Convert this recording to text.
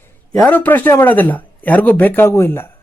ಯಾರೂ ಪ್ರಶ್ನೆ ಮಾಡೋದಿಲ್ಲ, ಯಾರಿಗೂ ಬೇಕಾಗೂ ಇಲ್ಲ.